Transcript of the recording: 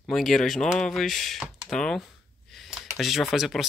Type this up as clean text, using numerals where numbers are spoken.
Mangueiras novas, então a gente vai fazer o processo.